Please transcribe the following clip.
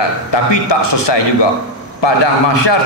Tapi tak selesai juga. Padang mahsyar.